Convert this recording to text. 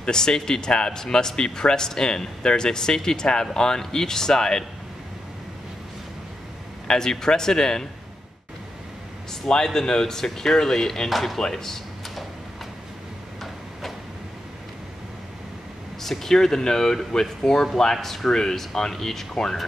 The safety tabs must be pressed in. There is a safety tab on each side. As you press it in, slide the node securely into place. Secure the node with 4 black screws on each corner.